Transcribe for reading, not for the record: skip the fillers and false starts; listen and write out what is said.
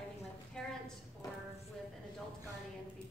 Driving with a parent or with an adult guardian.